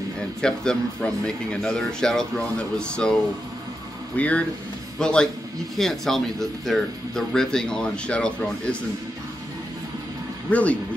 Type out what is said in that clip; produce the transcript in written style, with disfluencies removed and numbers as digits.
And kept them from making another Shadowthrone that was so weird. But, like, you can't tell me that the riffing on Shadowthrone isn't really